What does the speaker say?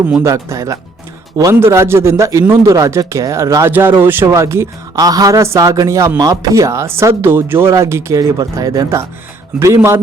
ಮುಂದಾಗ್ತಾ ಇಲ್ಲ. ಒಂದು ರಾಜ್ಯದಿಂದ ಇನ್ನೊಂದು ರಾಜ್ಯಕ್ಕೆ ರಾಜಾರೋಷವಾಗಿ ಆಹಾರ ಸಾಗಣೆಯ ಮಾಫಿಯಾ ಸದ್ದು ಜೋರಾಗಿ ಕೇಳಿ ಬರ್ತಾ ಇದೆ ಅಂತ ಭೀಮ್.